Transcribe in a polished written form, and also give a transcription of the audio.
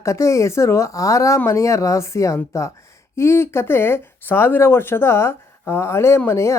ಕಥೆಯ ಹೆಸರು ಆರ ಮನೆಯ ರಹಸ್ಯ ಅಂತ. ಈ ಕತೆ 1000 ವರ್ಷದ ಹಳೆ ಮನೆಯ.